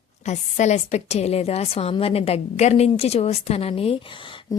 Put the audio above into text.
అస్సలు ఎక్స్పెక్ట్ చేయలేదు ఆ స్వామివారిని దగ్గర నుంచి చూస్తానని.